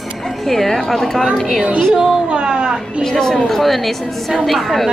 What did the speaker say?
Here are the garden eels, which live in colonies in sandy